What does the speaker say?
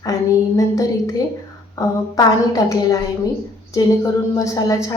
आणि नंतर इथे पाणी टाकलेलं आहे मी, जेणेकरून मसाला छान.